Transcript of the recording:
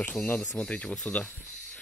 Что надо смотреть вот сюда.